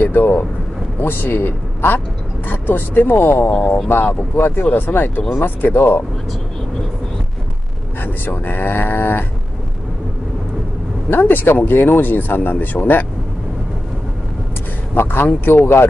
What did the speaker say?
けど、もしあったとしても、まあ僕は手を出さないと思いますけど、なんでしょうね。なんでしかも芸能人さんなんでしょうね。まあ環境がある。